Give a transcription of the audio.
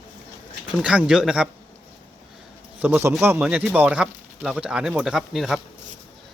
ค่อนข้างเยอะนะครับ ส่วนผสมก็เหมือนอย่างที่บอกนะครับ เราก็จะอ่านให้หมดนะครับนี่นะครับ